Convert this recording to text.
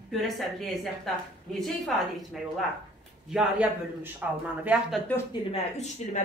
Görəsən riyaziyyatda necə ifadə etmək olar yarıya bölünmüş almanı və yaxud da 4 dilimə, 3 dilimə.